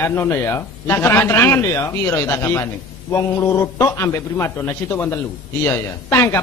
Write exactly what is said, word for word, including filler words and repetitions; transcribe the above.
Ngono ya. Terang-terangan ya. Piro tanggapane? Wong loro tok ambek primadona situ wong telu. Iya, iya. Tanggap.